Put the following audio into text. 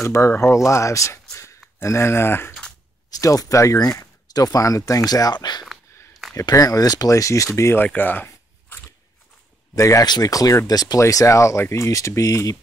Our whole lives, and then still finding things out. Apparently this place used to be like a, they actually cleared this place out. Like it used to be